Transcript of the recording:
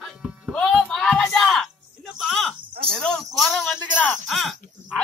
ஓ மகாராஜா, என்னப்பா? ஏதோ ஒரு குறை வந்துக்கிறான்.